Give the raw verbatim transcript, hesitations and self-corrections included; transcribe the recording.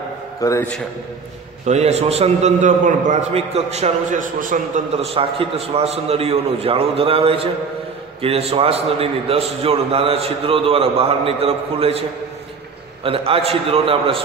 કરે છે. તો અહીંયા શ્વસન તંત્ર પણ પ્રાથમિક કક્ષાનું છે. શ્વસન તંત્ર શાખિત શ્વાસ નળીઓનું જાળું ધરાવે છે કે જે શ્વાસ નળીની દસ જોડ નાના છિદ્રો દ્વારા બહારની તરફ ખુલે છે અને આ છિદ્રોને આપણે